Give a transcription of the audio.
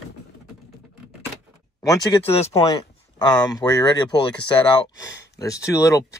Once you get to this point where you're ready to pull the cassette out, there's two little